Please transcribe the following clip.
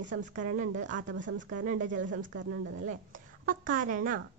സംസ്കരണം ഉണ്ട്, ആതപ സംസ്കരണം ഉണ്ട്, ജലസംസ്കരണം ഉണ്ടെന്നല്ലേ. അപ്പം കരണ.